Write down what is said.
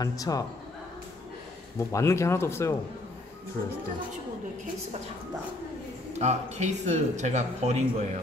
단차 뭐 맞는 게 하나도 없어요. 그랬을 때. 35도 케이스가 작다. 아, 케이스 제가 버린 거예요.